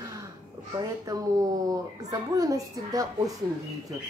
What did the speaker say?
Поэтому забой у нас всегда осенью идет.